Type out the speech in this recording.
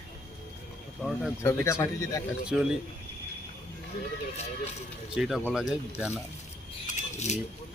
ঘটনাটা ঘটেছে অ্যাকচুয়ালি যেটা বলা যায় দেনা নিয়ে।